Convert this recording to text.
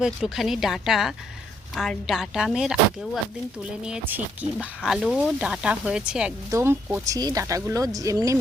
একটুখানি ডাটা, আর ডাটামের আগেও একদিন তুলে নিয়েছি, কি ভালো ডাটা হয়েছে, একদম কচি ডাটাগুলো যেমনি।